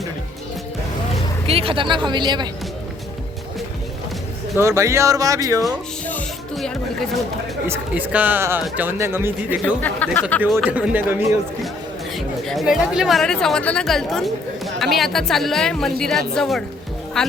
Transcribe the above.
किती खतरनाक हवेली आहे बाय. तो और भैया और भाभी हो. तू यार भलकेच बोलतो. इसका चवन्या गमी थी, देख लो, देख सकते हो, चवन्या गमी है उसकी. बेटा, तुला मराठी समजलं ना गलतून. आम्ही आता चाललोय मंदिरात जवळ.